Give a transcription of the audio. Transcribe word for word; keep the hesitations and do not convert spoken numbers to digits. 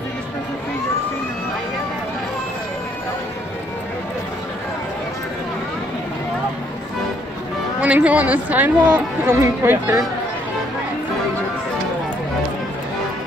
Wanna go on the sidewalk? It'll be quicker.